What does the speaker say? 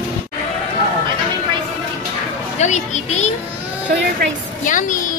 Ano yung price? Zoe is eating. Show your fries. Yummy!